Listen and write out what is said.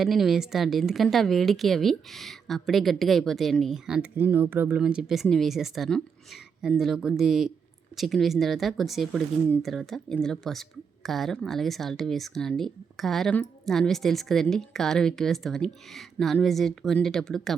నేను వేస్తాను అండి, ఎందుకంటే ఆ వేడికి అవి అప్పుడే గట్టిగా అయిపోతాయండి. అందుకని నో ప్రాబ్లం అని చెప్పేసి నేను వేసేస్తాను. అందులో కొద్ది చికెన్ వేసిన తర్వాత కొద్దిసేపు ఉడికిన తర్వాత ఇందులో పసుపు, కారం, అలాగే సాల్ట్ వేసుకున్నాను అండి. కారం నాన్ వెజ్ తెలుసు కదండి, కారం ఎక్కువ వేస్తామని. నాన్ వెజ్ వండేటప్పుడు.